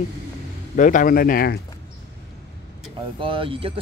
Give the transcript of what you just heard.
Để tay bên đây nè. Rồi có gì chứ có.